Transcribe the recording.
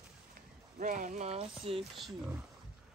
Ride my six shooter.